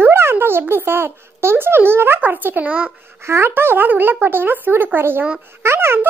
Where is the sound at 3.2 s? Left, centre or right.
Right.